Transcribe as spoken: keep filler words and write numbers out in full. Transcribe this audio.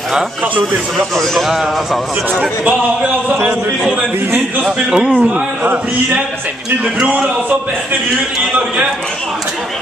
Slo til som Ja, han sa det. Han sa det. Da har vi altså Alfie på venstre side som spiller Blind og blir en lillebror, altså beste Ryu i Norge.